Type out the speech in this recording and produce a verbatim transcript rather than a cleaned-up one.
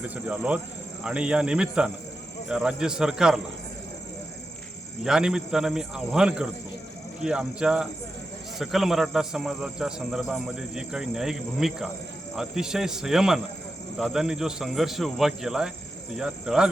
भेटीसाठी आलो आहोत आणि या निमित्तानं या राज्य सरकारला या निमित्तानं मी आव्हान करतो की आमच्या सकल मराठा समाजाच्या संदर्भामध्ये जी काही न्यायिक भूमिका अतिशय संयमानं दादांनी जो संघर्ष उभा केला आहे, या तळा.